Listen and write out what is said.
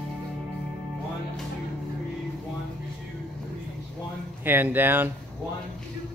1, 2, 3, 1, 2, 3, 1. Hand down. 1.